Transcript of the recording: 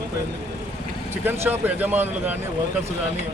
Chicken shop యజమానులు కానీ workers కానీ.